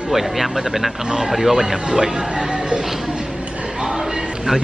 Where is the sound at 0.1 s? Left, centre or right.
Centre.